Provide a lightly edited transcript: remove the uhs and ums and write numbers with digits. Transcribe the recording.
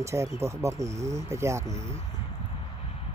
Sem boh ƀơ̆ng pơčan.